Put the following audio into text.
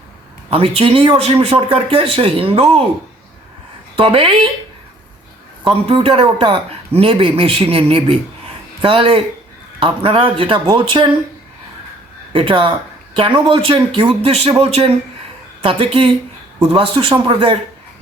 আমি চিনি অসীম সরকারকে, সে হিন্দু। তবেই কম্পিউটারে ওটা নেবে, মেশিনে নেবে। তাহলে আপনারা যেটা বলছেন, এটা কেন বলছেন, কী উদ্দেশ্যে বলছেন, তাতে কি উদ্বাস্তু সম্প্রদায়ের